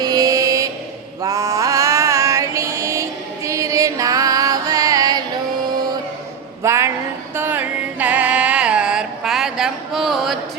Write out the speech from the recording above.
வாழி திருநாவலூர் வன்தொண்டர் பதம் போற்றி.